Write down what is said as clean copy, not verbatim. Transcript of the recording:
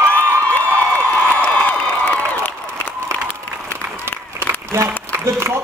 Yeah, the